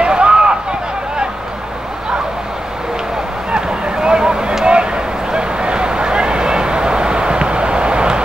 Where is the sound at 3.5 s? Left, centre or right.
Right.